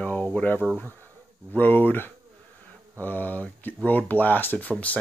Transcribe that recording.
Whatever, road blasted from